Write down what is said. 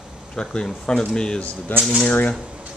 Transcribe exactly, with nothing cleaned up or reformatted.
Directly in front of me is the dining area.